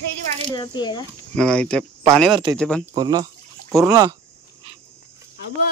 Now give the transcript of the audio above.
बघा, इथे पाणी भरतं इथे पण पूर्ण पूर्ण.